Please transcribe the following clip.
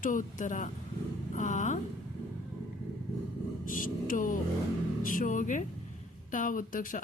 ಅಷ್ಟೋತ್ತರ. ಆ ಸ್ಟೋ ಶೋಗೆ ಟ ಒತ್ತಕ್ಷರ.